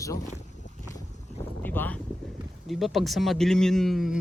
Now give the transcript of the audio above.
So, di ba? Di ba pag sa madilim yun?